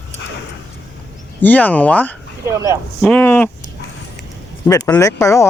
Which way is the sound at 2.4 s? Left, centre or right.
Centre.